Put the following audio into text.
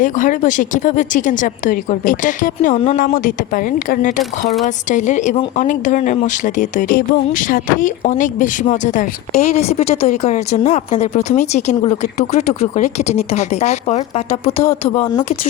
ঘরে বসে কিভাবে চিকেন চাপ তৈরি করবেন। এটাকে আপনি অন্য নামও দিতে পারেন, কারণ এটা ঘরোয়া স্টাইলের এবং অনেক ধরনের মশলা দিয়ে তৈরি এবং সাথেই অনেক বেশি মজাদার। এই রেসিপিটা তৈরি করার জন্য আপনাদের প্রথমেই চিকেনগুলোকে টুকরো টুকরো করে কেটে নিতে হবে। তারপর পাটাপুতা অথবা অন্য কিছুর